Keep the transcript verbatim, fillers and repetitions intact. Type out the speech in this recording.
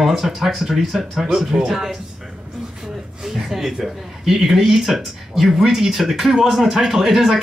Answer, tax it or eat it, tax it or eat it. Eat it. Eat it. You- You're going to eat it. You would eat it. The clue was in the title. It is a